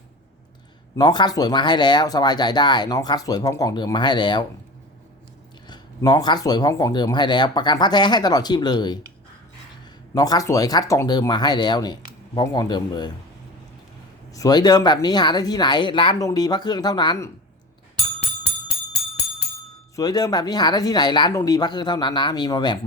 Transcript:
น้องคัดสวยมาให้แล้ว สบายใจได้ น้องคัดสวยพร้อมกล่องเดิมมาให้แล้ว น้องคัดสวยพร้อมกล่องเดิมมาให้แล้ว ประกันพระแท้ให้ตลอดชีพเลย น้องคัดสวยคัดกล่องเดิมมาให้แล้วนี่พร้อมกล่องเดิมเลย สวยเดิมแบบนี้หาได้ที่ไหน ร้านดวงดีพระเครื่องเท่านั้น สวยเดิมแบบนี้หาได้ที่ไหนร้านดวงดีพระเครื่องเท่านั้นนะมีมาแบ่ง